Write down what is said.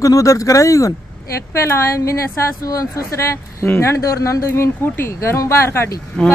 मुकदमा दर्ज कराई कौन? एक पहला मैंने सासू और ससुरे ननद और ननदोई मीन कूटी घरों बाहर काटी।